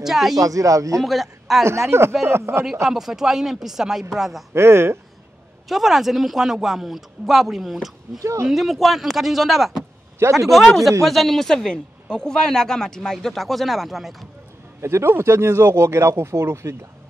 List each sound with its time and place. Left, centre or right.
0.0 s a man's voice: centre
0.4 s speech: right
0.9 s a man's voice: centre
1.6 s speech: right
2.6 s a man's voice: centre
4.6 s speech: right
5.7 s a man's voice: centre
8.2 s speech: right
8.5 s a man's voice: centre
14.8 s speech: right